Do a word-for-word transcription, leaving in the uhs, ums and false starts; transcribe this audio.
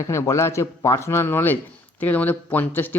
এখানে বলা আছে পার্সোনাল নলেজ থেকে তোমাদের পঞ্চাশটি।